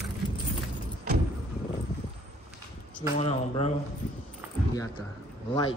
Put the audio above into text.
What's going on, bro? We got the light.